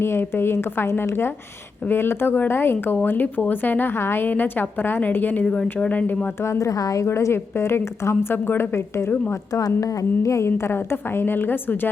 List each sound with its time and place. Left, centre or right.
0.0 s a woman's voice: left
6.4 s a woman's voice: left
9.6 s a woman's voice: left